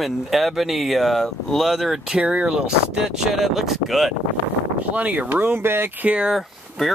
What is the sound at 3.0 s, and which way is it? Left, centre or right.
Speech, centre.